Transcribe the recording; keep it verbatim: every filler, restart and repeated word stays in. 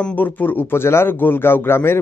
অম্বরপুর উপজেলার গোলগাঁও গ্রামের।